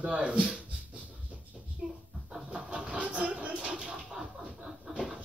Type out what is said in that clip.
Дают.